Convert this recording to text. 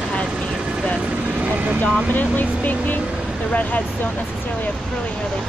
Means this. And predominantly speaking, the redheads don't necessarily have curly hair, they